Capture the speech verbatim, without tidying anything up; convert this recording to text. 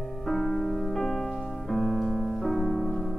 (no speech)